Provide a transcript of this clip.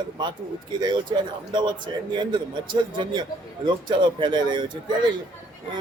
માથું ઉચકી રહ્યો છે અને અમદાવાદ શહેરની અંદર મચ્છરજન્ય રોગચાળો ફેલાઈ રહ્યો છે, ત્યારે.